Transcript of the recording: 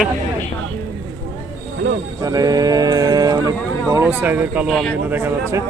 এখানে অনেক বড় সাইজের কালো আম কিন্তু দেখা যাচ্ছে।